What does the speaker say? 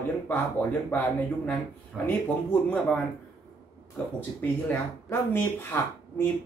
เลี้ยงปลาบ่อเลี้ยงปลาในยุคนั้น อันนี้ผมพูดเมื่อประมาณ เกือบ60 ปีที่แล้ว แล้วมีผักมี